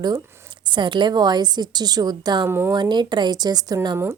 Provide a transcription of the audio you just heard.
సర్లే వాయిస్ ఇచ్చి చూద్దాము అని ట్రై చేస్తున్నాము.